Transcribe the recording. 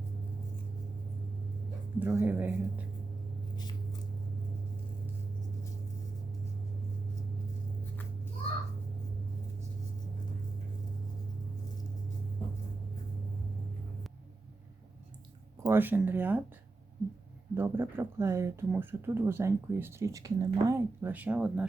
Другий вигляд. Кожен ряд добре проклею, тому що тут вузенької стрічки немає, лише одна.